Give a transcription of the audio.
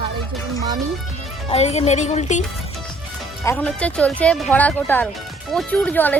আর এই যে মামি, আর এদিকে নেড়িগুলটি। এখন হচ্ছে চলছে ভরা কোটাল, প্রচুর জল।